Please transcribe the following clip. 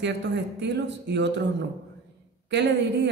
Ciertos estilos y otros no. ¿Qué le diría?